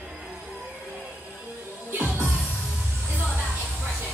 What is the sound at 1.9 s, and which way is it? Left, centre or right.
Music, right.